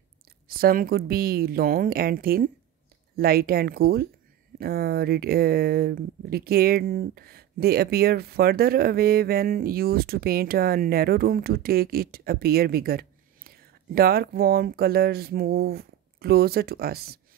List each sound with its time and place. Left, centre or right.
0.5 s speech: right